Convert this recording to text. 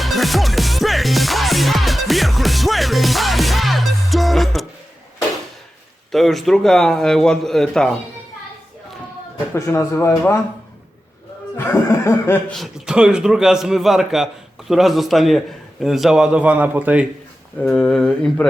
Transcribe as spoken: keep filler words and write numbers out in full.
Ratones Space. Miércoles, jueves. To już druga e, ład- e, ta. Jak to się nazywa, Ewa? To już druga zmywarka, która zostanie e, załadowana po tej e, imprezie.